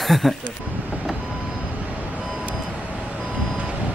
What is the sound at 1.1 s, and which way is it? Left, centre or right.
Vehicle, right.